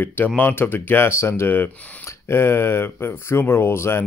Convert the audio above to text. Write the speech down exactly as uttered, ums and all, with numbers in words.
The amount of the gas and the uh, fumaroles and